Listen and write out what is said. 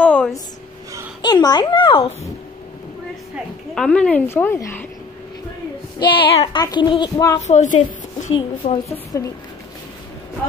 In my mouth. Wait a second. I'm gonna enjoy that. Yeah, I can eat waffles if she was asleep.